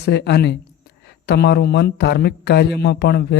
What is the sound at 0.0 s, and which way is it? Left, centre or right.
Speech, left.